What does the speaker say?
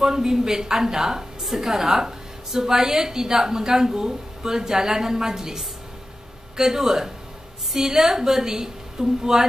Bimbit anda sekarang supaya tidak mengganggu perjalanan majlis. Kedua, sila beri tumpuan.